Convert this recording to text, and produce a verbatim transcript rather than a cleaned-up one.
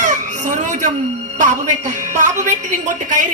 സരോജം. ബാബു വെട്ട, ബാബു വെട്ടി നിങ്ങോട്ട് കയറി.